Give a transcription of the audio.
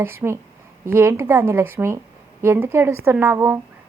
లక్ష్మి, ఏంటి ధాన్యలక్ష్మి, ఎందుకు ఏడుస్తున్నావు?